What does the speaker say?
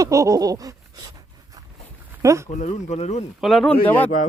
โอ้โห คนละรุ่นคนละรุ่น คนละรุ่นแต่ว่า ใหญ่กว่า